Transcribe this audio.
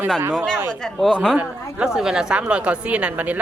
นั่นเนาะ โอ้ ฮะ ลาวซื้อไว้ละ 394 นั่น บัดนี้